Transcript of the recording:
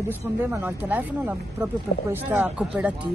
Rispondevano al telefono proprio per questa cooperativa.